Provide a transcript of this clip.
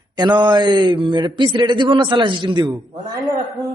N piece রেটে দিব না সালা সিস্টেম দিব? মানে আইনারা কোন।